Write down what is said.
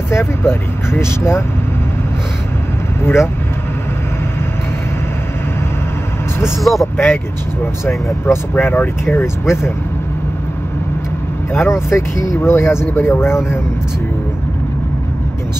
Everybody, Krishna, Buddha. So this is all the baggage, is what I'm saying, that Russell Brand already carries with him. And I don't think he really has anybody around him to